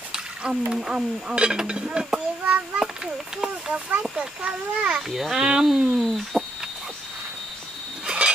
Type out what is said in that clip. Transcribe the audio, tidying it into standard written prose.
Ầm ầm ầm. Đi qua bắt thử xem có bắt được không à? Tí đó. Ầm.